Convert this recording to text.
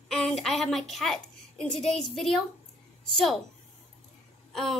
And I have my cat in today's video. So,